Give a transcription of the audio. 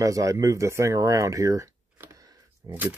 As I move the thing around here, we'll get